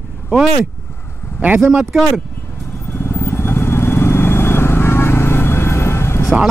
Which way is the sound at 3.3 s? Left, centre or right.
Left.